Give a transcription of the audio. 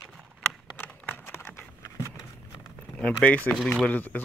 And basically what it's